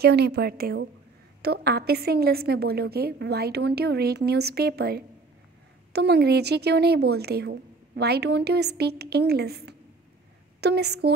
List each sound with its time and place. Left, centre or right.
0.0 s a woman's voice: right